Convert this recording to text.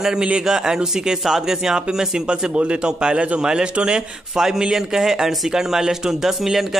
मिलेगा। एंड उसी के साथ गाइस यहाँ पे मैं सिंपल से बोल देता हूँ, पहला जो माइलस्टोन है 5 मिलियन का है and second milestone 10 million का।